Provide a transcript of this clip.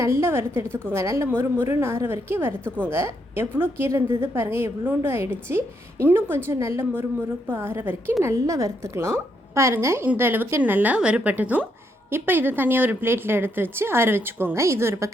நல்லா வறுத்து எடுத்துக்கோங்க. நல்லா மொறு மொறுன்னு ஆற வரைக்கும் வறுத்துக்கோங்க. எவ்வளோ கீரை இருந்தது பாருங்கள், எவ்வளோண்டு ஆயிடுச்சு. இன்னும் கொஞ்சம் நல்ல மொறு மொறுப்பு ஆற வரைக்கும் நல்லா வறுத்துக்கலாம். பாருங்கள், இந்த அளவுக்கு நல்லா வறுபட்டதும் இப்போ இதை தனியாக ஒரு பிளேட்டில் எடுத்து வச்சு ஆற வச்சுக்கோங்க. இது ஒரு பக்கம்.